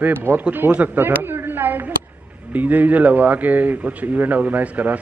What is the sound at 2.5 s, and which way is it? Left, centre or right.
A man's voice, right.